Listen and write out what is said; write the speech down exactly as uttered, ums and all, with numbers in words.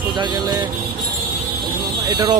সোজা গেলে এটার।